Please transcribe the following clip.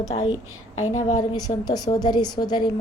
అయినా వారు మీ సొంత సోదరి సోదరి.